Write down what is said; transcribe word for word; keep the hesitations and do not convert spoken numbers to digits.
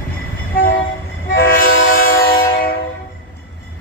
(no speech)